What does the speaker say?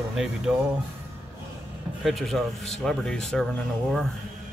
Little Navy doll. Pictures of celebrities serving in the war.